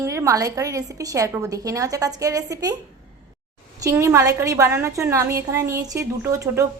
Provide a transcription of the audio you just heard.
চিংড়ির মালাইকারি recipe share করবো। দেখে নেওয়া যাক আজকের রেসিপি। চিংড়ি মালাইকারি বানানোর জন্য আমি এখানে নিয়েছি দুটো ছোট